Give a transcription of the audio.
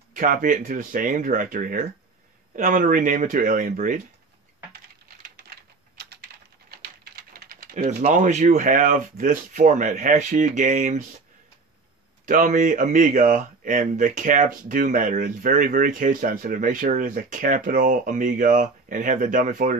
Copy it into the same directory here. And I'm going to rename it to Alien Breed. And as long as you have this format, Hakchi Games, Dummy, Amiga, and the caps do matter. It's very, very case sensitive. Make sure it is a capital Amiga and have the dummy folder.